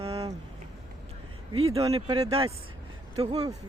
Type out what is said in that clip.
Відео не передасть того.